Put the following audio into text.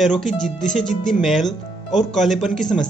पैरों की जिद्दी से जिद्दी मैल और कालेपन की समस्या।